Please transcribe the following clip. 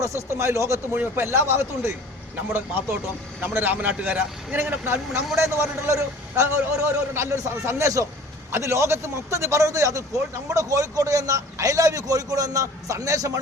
പ്രശസ്തമായ ലോകത്ത് മുഴുവൻ ഇപ്പോൾ എല്ലാ ഭാഗത്തും ഉണ്ട്. നമ്മുടെ മാത്തോട്ടം, നമ്മുടെ രാമനാട്ടുകര, ഇങ്ങനെ ഇങ്ങനെ നമ്മുടെ എന്ന് പറഞ്ഞിട്ടുള്ളൊരു ഒരു നല്ലൊരു സന്ദേശം അത് ലോകത്ത് മൊത്തത്തിൽ പറയുന്നത് അത് നമ്മുടെ കോഴിക്കോട് എന്ന I love you Kozhikode എന്ന സന്ദേശമാണ്.